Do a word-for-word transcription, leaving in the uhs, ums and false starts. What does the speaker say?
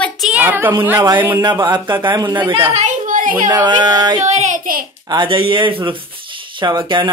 आपका मुन्ना भाई, मुन्ना आपका कहाँ है मुन्ना बेटा? मुन्ना भाई आ जाइए। क्या नाम?